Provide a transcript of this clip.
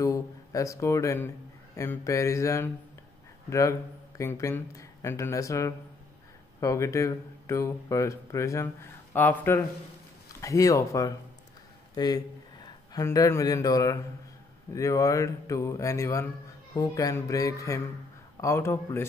To escort an imprisoned drug kingpin, international fugitive to prison after he offered a $100 million reward to anyone who can break him out of police.